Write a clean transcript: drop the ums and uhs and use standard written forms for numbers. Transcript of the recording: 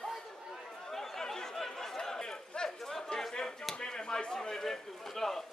Jebem ti pleme majčino, jebem ti u budala.